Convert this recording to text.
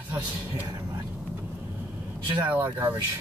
Yeah, never mind. She just had a lot of garbage.